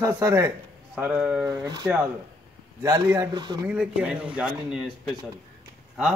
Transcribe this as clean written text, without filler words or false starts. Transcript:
سر ہے؟ سر امتیاز۔ جعلی آرڈر تو نہیں لے کے آئے؟ نہیں، جعلی نہیں ہے، اسپیشل۔ ہاں۔